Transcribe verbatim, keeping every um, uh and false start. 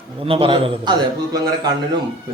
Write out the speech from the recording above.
ഒന്നും പറയാൻ പറ്റത്തില്ല. അതെ, പുതുക്കുളങ്ങര കണ്ണനും.